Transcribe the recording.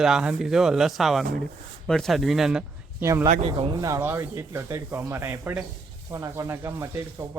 આ હાંધી જો લસાવા મળ્યું વરસાદ વિના. એમ લાગે કે ઉનાળો આવી જાય એટલો તડકો અમારે અહીં પડે. કોના કોના ગામમાં તડકો.